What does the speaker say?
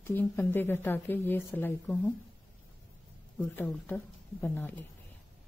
3 फंदे घटा के ये सिलाई को हम उल्टा उल्टा बना लेंगे।